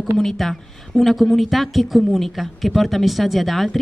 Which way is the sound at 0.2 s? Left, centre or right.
Centre.